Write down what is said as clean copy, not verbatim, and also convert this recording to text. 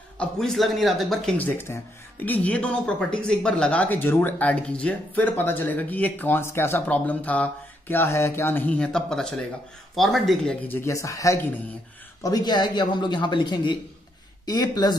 अब क्वींस लग नहीं रहा तो एक बार किंग्स देखते हैं। देखिए ये दोनों प्रॉपर्टीज एक बार लगा के जरूर ऐड कीजिए, फिर पता चलेगा कि ये कौन कैसा प्रॉब्लम था, क्या है क्या नहीं है, तब पता चलेगा। फॉर्मेट देख लिया कीजिए कि ऐसा है कि नहीं है। तो अभी क्या है कि अब हम लोग यहां पे लिखेंगे a plus।